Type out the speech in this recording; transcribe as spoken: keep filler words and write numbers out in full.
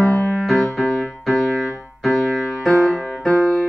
(no speech)